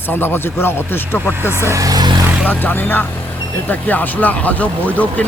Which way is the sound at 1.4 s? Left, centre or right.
Right.